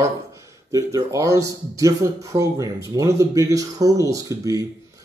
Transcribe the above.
There are different programs. One of the biggest hurdles could be